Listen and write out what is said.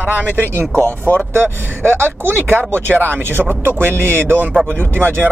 Parametri in comfort. Alcuni carboceramici, soprattutto quelli proprio di ultima generazione,